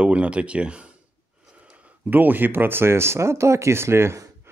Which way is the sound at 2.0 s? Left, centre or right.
Right.